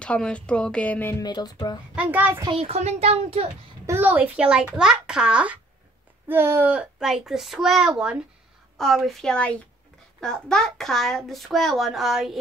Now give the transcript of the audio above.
Thomas Pro Gaming Middlesbrough. And guys, can you comment down below if you like that car, the square one, or if you like that car, the square one, or